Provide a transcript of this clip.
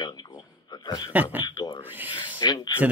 Jungle, but that's another story. To